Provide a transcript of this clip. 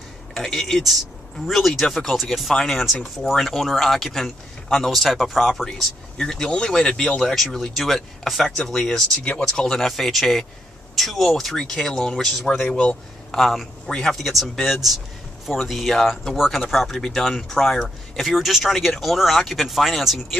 It's really difficult to get financing for an owner-occupant on those type of properties. The only way to be able to actually really do it effectively is to get what's called an FHA 203K loan, which is where they will, where you have to get some bids for the work on the property to be done prior. If you were just trying to get owner-occupant financing, it